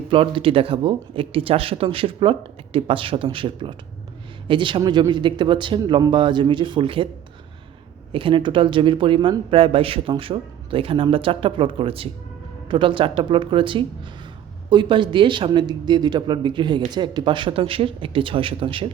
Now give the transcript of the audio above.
Plot দুটি দেখাবো, একটি 4 শতাংশের প্লট, একটি 5 শতাংশের প্লট। এই যে সামনে জমিটি দেখতে পাচ্ছেন, লম্বা জমিটি ফুলক্ষেত। এখানে টোটাল জমির পরিমাণ প্রায় 22 শতাংশ। তো এখানে আমরা 4টা প্লট করেছি, টোটাল 4টা প্লট করেছি। ওই পাশ দিয়ে সামনের দিক দিয়ে দুইটা প্লট বিক্রি হয়ে গেছে, একটি 5 শতাংশের, একটি 6 শতাংশের।